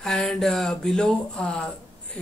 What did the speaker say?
And below.